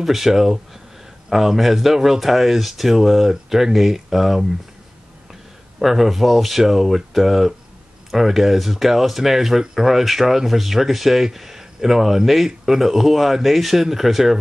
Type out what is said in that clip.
Show. It has no real ties to Dragon Gate. More of a Evolve show with other guys. It's got Austin Aries, Roderick Strong versus Ricochet. You know, Hoo-Ha Nation, Chris Hero.